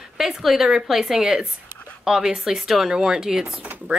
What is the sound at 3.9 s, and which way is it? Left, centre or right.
Speech, right.